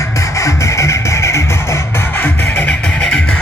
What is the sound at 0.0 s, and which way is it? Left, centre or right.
Music, left.